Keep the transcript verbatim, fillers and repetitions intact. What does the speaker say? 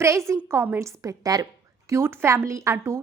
Pricing comments పెట్టారు. Cute family అంటూ.